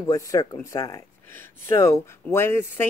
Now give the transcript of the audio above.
Was circumcised. So what it's saying